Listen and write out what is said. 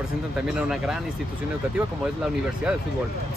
Representan también a una gran institución educativa como es la Universidad de Fútbol.